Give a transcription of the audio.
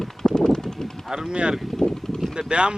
அருமையாக இருக்குது இந்த டேம்.